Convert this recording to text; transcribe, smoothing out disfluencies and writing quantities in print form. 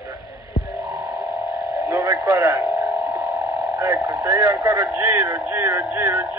9:40. Ecco, se io ancora giro, giro, giro, giro.